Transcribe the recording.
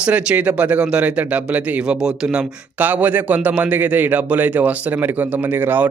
ఆసరా చేయూత పథకం ద్వారా అయితే డబ్బులు అయితే ఇవ్వబోతున్నాం. కాకపోతే కొంతమందికి అయితే ఈ డబ్బులు అయితే వస్తున్నాయి, మరి కొంతమందికి రావట్లేదు.